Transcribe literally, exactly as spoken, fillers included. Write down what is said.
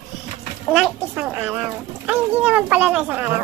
Ng isang araw. Ay, hindi naman pala ng isang araw.